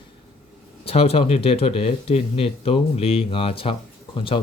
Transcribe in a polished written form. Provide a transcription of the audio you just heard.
6 6 2တဲ့ထွက်တယ်1 2 3 4 5 6ခွန်6။